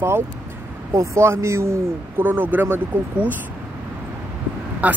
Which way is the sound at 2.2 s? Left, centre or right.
Right.